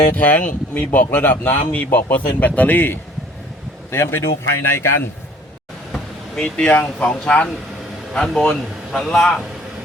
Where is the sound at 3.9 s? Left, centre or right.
Left.